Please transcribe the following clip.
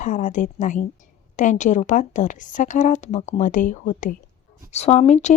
थारा देत नाही. त्यांचे रूपांतर सकारात्मकमध्ये होते. स्वामींचे.